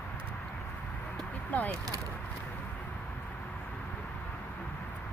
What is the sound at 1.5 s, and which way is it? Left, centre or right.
Speech, left.